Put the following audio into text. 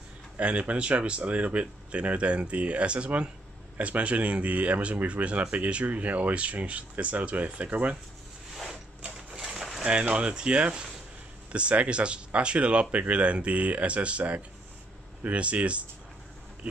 And the binding strap is a little bit thinner than the SS one. As mentioned in the Emerson review, it's not a big issue. You can always change this out to a thicker one. And on the TF, the sack is actually a lot bigger than the SS sack. You can see